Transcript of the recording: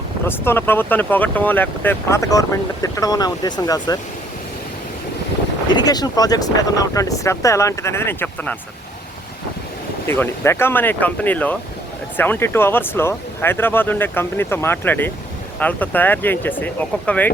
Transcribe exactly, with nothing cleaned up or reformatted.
ప్రస్తుతం ఉన్న ప్రభుత్వాన్ని పొగట్టమో లేకపోతే పాత గవర్నమెంట్ తిట్టడమో నా ఉద్దేశం కాదు sir. Irrigation projects మీద ఉన్నటువంటి శ్రద్ధ ఎలాంటిది అనేది నేను చెప్తున్నాను సార్. ఇదిగోండి, బెకమ్ అనే కంపెనీలో సెవెంటీ టూ అవర్స్లో హైదరాబాద్ ఉండే కంపెనీతో మాట్లాడి వాళ్ళతో తయారు చేయించేసి ఒక్కొక్క వెయిట్.